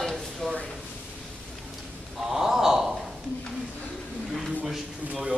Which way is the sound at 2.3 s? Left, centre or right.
Centre.